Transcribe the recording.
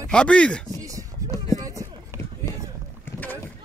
Rapide. 6, 7, 8, 9.